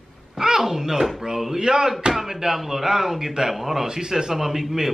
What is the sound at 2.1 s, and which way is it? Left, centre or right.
Speech, centre.